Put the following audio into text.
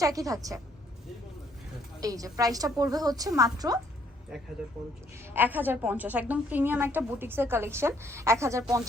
একই থাকছে। এই যে প্রাইসটা পড়বে হচ্ছে মাত্র 1050। 1050, একদম প্রিমিয়াম একটা বুটিক্সের কালেকশন, 1050।